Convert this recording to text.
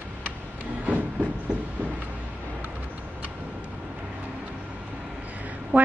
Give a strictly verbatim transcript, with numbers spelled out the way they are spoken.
Why